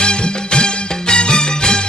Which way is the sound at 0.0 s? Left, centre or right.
Left.